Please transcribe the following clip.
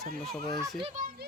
আমরা সবাই আছি।